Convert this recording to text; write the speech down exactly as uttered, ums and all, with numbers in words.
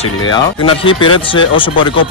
Βασιλεία. Στην αρχή υπηρέτησε ως εμπορικό.